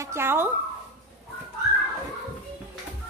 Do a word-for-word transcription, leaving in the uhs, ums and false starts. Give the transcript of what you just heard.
Cháu.